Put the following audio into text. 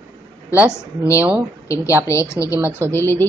Plus 90, કેમ કે આપણે એક્સની કિંમત શોધી લીધી.